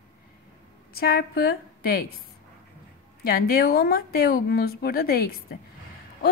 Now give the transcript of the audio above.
Çarpı dx. Yani du ama du'muz burada dx'ti. O